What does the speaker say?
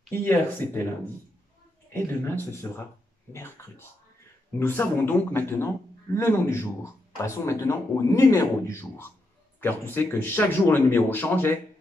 Hier, c'était lundi et demain, ce sera mercredi. Nous savons donc maintenant le nom du jour. Passons maintenant au numéro du jour. Car tu sais que chaque jour, le numéro changeait.